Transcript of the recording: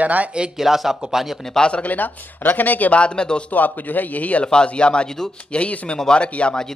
जाना है। एक गिलास आपको पानी अपने पास रख लेना। रखने के बाद में दोस्तों आपको जो है यही अल्फाज या माजिदू, यही इसमें मुबारक या माजिदू।